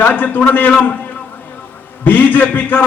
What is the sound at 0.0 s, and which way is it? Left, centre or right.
Speech, left.